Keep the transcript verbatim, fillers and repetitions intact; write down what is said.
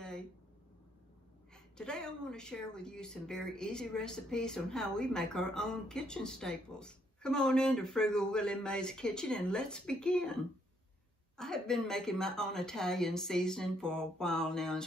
Today I want to share with you some very easy recipes on how we make our own kitchen staples. Come on into Frugal Willie Mae's Kitchen and let's begin. I have been making my own Italian seasoning for a while now.